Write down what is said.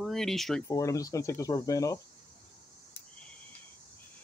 Pretty straightforward. I'm just going to take this rubber band off.